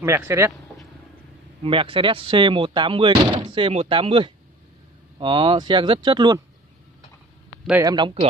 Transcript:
Mercedes C180, C180. Đó, xe rất chất luôn. Đây em đóng cửa.